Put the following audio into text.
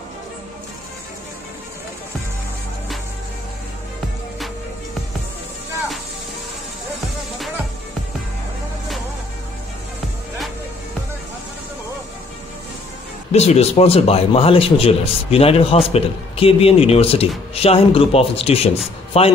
This video is sponsored by Mahalakshmi Jewelers, United Hospital, KBN University, Shaheen Group of Institutions, Fine.